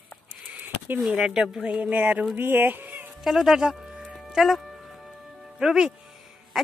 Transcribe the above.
ये मेरा डब्बू है, ये मेरा रूबी है। चलो उधर जाओ, चलो रूबी।